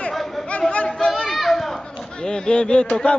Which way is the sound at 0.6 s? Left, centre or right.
Left.